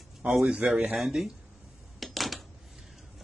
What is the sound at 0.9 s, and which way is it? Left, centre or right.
Speech, centre.